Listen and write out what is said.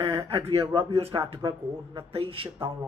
Adrien Rabiot ကတစ်ပတ်ကို2,800,000။